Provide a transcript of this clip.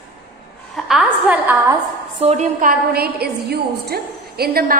As well as sodium carbonate is used in the